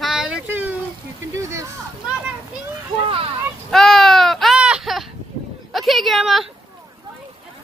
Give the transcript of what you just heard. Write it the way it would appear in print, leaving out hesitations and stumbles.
Tyler, too. You can do this. Oh, ah! Okay, Grandma.